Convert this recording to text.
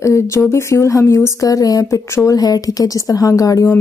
जो भी फ्यूल हम यूज़ कर रहे हैं, पेट्रोल है, ठीक है, जिस तरह गाड़ियों।